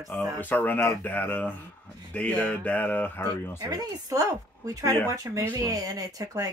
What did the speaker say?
We start running out of data, however you want to say it. Everything is slow. We tried to watch a movie and it took like